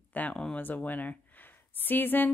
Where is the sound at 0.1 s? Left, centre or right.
Left.